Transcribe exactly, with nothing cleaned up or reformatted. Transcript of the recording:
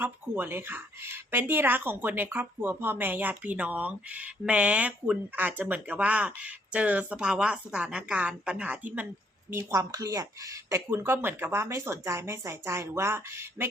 รอบครัวเลยค่ะ เป็นที่รักของคนในครอบครัวพ่อแม่ญาติพี่น้อง แม้คุณอาจจะเหมือนกับว่า เจอสภาวะสถานการณ์ปัญหาที่มันมีความเครียด แต่คุณก็เหมือนกับว่าไม่สนใจไม่ใส่ใจหรือว่าไม่